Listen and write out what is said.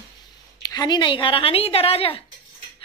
हनी नहीं खा रहा, हनी इधर आ जा।